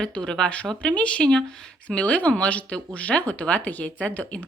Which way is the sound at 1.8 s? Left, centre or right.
Left.